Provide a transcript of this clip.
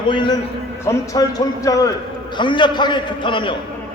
있는 검찰총장을 강력하게 규탄하며.